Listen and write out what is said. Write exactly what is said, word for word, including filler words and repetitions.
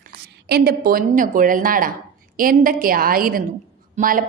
എന്റെ പൊന്നു കുഴൽനാടാ, എന്തൊക്കെയായിരുന്നു. മല.